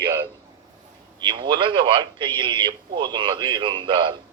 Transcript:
இவ்வுலக வாழ்க்கையில் எப்போதும் அது இருந்தால்.